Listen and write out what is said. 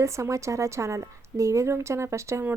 ಸಮಾಚಾರ ಚಾನಲ್. ನೀವೇನಾದ್ರು ನಮ್ಮ channel first time.